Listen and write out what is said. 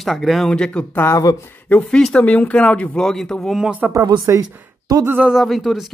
Instagram, onde é que eu tava. Eu fiz também um canal de vlog, então vou mostrar pra vocês todas as aventuras que